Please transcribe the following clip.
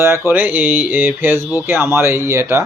দয়া করে এই ফেসবুকে আমার এই এটা।